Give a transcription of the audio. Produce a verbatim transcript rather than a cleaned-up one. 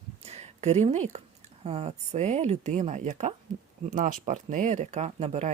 Керівник – це людина, яка наш партнер, яка набирає.